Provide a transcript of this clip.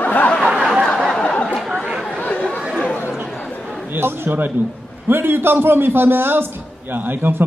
Yes, sure I do. Where do you come from, if I may ask? Yeah, I come from